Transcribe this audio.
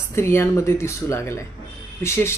स्त्रियांमध्ये दिसू लागला आहे. विशेष.